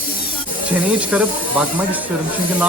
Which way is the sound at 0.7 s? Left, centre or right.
Centre.